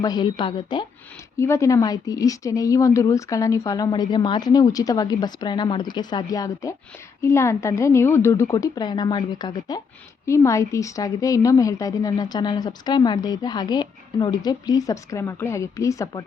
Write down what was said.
Help ಆಗುತ್ತೆ. ಇವತ್ತಿನ ಮಾಹಿತಿ ಇಷ್ಟೇ. ಈ ಒಂದು ರೂಲ್ಸ್ಗಳನ್ನ ನೀವು ಫಾಲೋ ಮಾಡಿದರೆ ಮಾತ್ರನೇ ಉಚಿತವಾಗಿ ಬಸ್ ಪ್ರಯಾಣ ಮಾಡೋದಕ್ಕೆ ಸಾಧ್ಯ ಆಗುತ್ತೆ. ಇಲ್ಲ ಅಂತಂದರೆ ನೀವು ದುಡ್ಡು ಕೊಟ್ಟು ಪ್ರಯಾಣ ಮಾಡಬೇಕಾಗುತ್ತೆ. ಈ ಮಾಹಿತಿ ಇಷ್ಟ ಆಗಿದೆ. ಇನ್ನೊಮ್ಮೆ ಹೇಳ್ತಾ ಇದ್ದೀನಿ, ನನ್ನ ಚಾನಲ್ನ ಸಬ್ಸ್ಕ್ರೈಬ್ ಮಾಡದೇ ಇದ್ದರೆ, ಹಾಗೆ ನೋಡಿದರೆ ಪ್ಲೀಸ್ ಸಬ್ಸ್ಕ್ರೈಬ್ ಮಾಡ್ಕೊಳ್ಳಿ, ಹಾಗೆ ಪ್ಲೀಸ್ ಸಪೋರ್ಟ್.